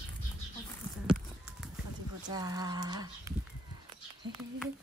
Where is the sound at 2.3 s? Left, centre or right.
Centre.